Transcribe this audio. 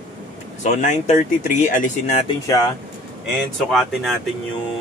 So 933, alisin natin siya and sukatin natin yung